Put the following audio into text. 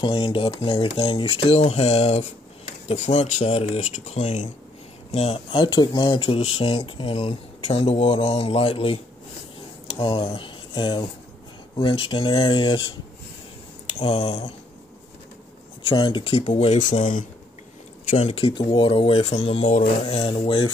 Cleaned up and everything, you still have the front side of this to clean. Now, I took mine to the sink and turned the water on lightly and rinsed in areas, trying to keep the water away from the motor and away.